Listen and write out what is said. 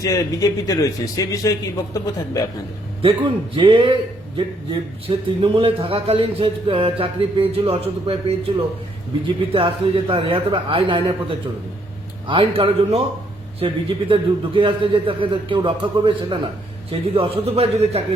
বিজেপিতে রয়েছেন, সে বিষয়ে কি বক্তব্য থাকবে আপনাদের? দেখুন, যে যে সে তৃণমূলে থাকাকালীন সে চাকরি পেয়েছিল, অসৎ উপায়ে পেয়েছিল, বিজেপিতে আসলে যে তার রেহাত হবে, আইন আইনের পথে চলবে। আইন কারোর জন্য সে বিজেপিতে ঢুকে আসলে যে তাকে কেউ রক্ষা করবে সেটা না। সে যদি অসৎ উপায়ে যদি চাকরি